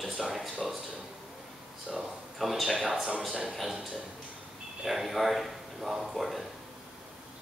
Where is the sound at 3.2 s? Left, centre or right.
Centre.